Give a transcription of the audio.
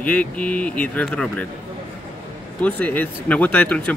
Raigeki y 3 Droplet. Me gusta Destrucción.